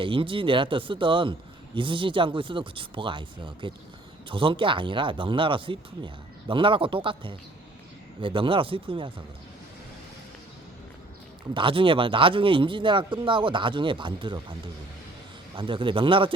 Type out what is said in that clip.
임진왜란 때 쓰던 이순신 장군이 쓰던 그 주포가 있어. 그게 조선 게 아니라 명나라 수입품이야. 명나라 거 똑같아. 왜 명나라 수입품이라서 그래. 그럼 나중에 임진왜란 끝나고 나중에 만들어. 근데 명나라.